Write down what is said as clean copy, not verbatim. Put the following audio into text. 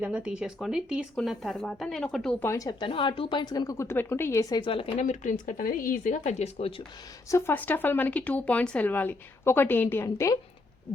విధంగా తీసేసుకోండి. తీసుకున్న తర్వాత నేను ఒక 2 పాయింట్స్ చెప్తాను. ఆ 2 పాయింట్స్ కనుక గుర్తుపెట్టుకుంటే ఏ సైజ్ వాళ్ళకైనా మీరు ప్రిన్స్ కట్ అనేది ఈజీగా కట్ చేసుకోవచ్చు. So first of all మనకి 2 పాయింట్స్ తెలవాలి. ఒకటి ఏంటి అంటే